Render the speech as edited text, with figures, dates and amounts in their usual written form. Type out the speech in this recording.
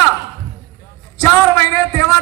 4 महिने देवा.